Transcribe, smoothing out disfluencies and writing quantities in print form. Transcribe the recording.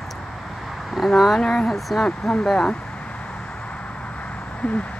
And Honor has not come back.